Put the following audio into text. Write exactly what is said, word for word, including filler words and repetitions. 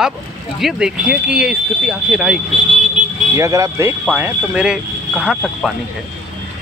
अब ये देखिए कि ये स्थिति आखिर आई क्यों। ये अगर आप देख पाएँ तो मेरे कहाँ तक पानी है।